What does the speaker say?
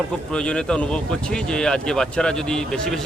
খুব প্রয়োজনীয়তা অনুভব করছি যে আজকে বাচ্চারা যদি বেশি বেশি।